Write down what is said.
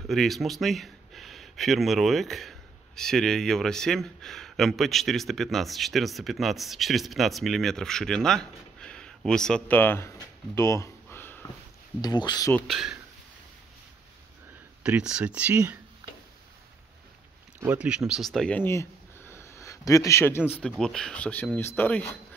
Рейсмусный фирмы Roeck, серия Евро 7, МП-415, 415 миллиметров ширина, высота до 230, в отличном состоянии. 2011 год, совсем не старый.